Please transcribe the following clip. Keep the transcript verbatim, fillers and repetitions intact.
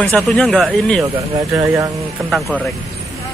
Yang satunya nggak ini ya, Kak, nggak ada yang kentang goreng.